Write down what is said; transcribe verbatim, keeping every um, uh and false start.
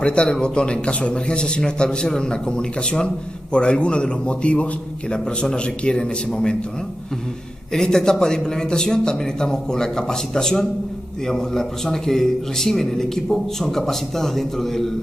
Apretar el botón en caso de emergencia, sino establecer una comunicación por alguno de los motivos que la persona requiere en ese momento, ¿no? Uh-huh. En esta etapa de implementación también estamos con la capacitación, digamos, las personas que reciben el equipo son capacitadas dentro del